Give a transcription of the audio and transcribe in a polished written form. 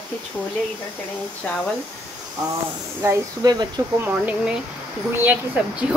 के छोले, इधर चढ़े हैं चावल। और गाइस सुबह बच्चों को मॉर्निंग में घुइयाँ की सब्जी।